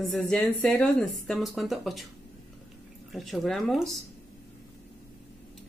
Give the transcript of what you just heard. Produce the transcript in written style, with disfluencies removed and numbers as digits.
Entonces ya en ceros necesitamos ¿cuánto? 8. 8 gramos.